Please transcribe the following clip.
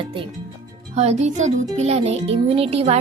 जाते. हळदीचं दूध पिल्याने इम्युनिटी वाढते.